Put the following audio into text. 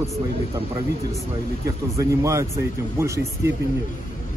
Или там правительства, или тех, кто занимаются этим в большей степени.